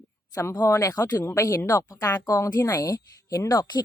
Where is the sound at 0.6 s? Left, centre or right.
Left.